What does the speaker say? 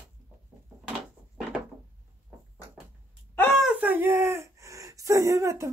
Ah, ça y est, ma